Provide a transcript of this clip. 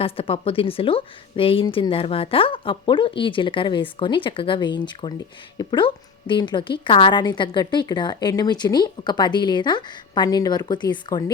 కాస్త పప్పు దినుసులు వేయించిన తర్వాత అప్పుడు ఈ జీలకర్ర వేసుకొని చక్కగా వేయించుకోండి. ఇప్పుడు దీంట్లోకి కారానికి తగ్గట్టు ఇక్కడ ఎండుమిర్చిని ఒక 10 లేదా 12 వరకు తీసుకోండి.